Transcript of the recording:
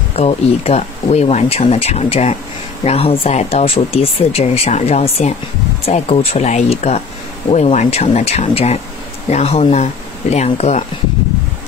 钩一个未完成的长针，然后在倒数第四针上绕线，再勾出来一个未完成的长针，然后呢，两个。